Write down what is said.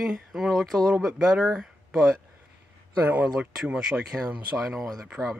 It would have looked a little bit better, but then it would have looked too much like him, so I know that probably